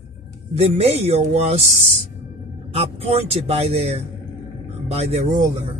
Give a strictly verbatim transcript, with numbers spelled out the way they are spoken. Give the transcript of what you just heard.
The mayor was appointed by the by the ruler.